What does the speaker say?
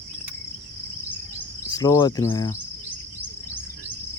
ஸ்லோவாக எடுத்துன்னு.